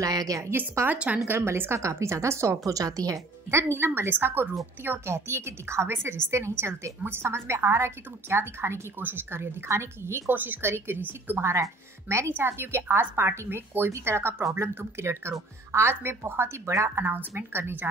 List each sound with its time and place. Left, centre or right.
0.0 s a woman's voice: right
0.8 s speech: right
1.2 s a woman's voice: right
2.6 s a woman's voice: right
3.4 s a woman's voice: right
10.3 s a woman's voice: right
11.4 s a woman's voice: right
12.3 s a woman's voice: right
17.0 s a woman's voice: right